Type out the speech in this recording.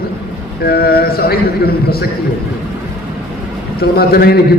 സാഹിത്യത്തിനും പ്രസക്തിയുള്ളൂ. ഇത്ര മാത്രമേ എനിക്ക്.